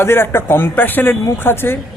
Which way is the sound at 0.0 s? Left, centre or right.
Left.